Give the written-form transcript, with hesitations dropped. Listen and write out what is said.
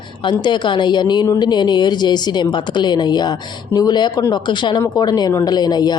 అంతేకానయ్యా నీ నుండి నేను ఏరు చేసి నేను బతకలేనయ్యా. నువ్వు లేకుండా ఒక్క క్షణం కూడా నేను ఉండలేనయ్యా.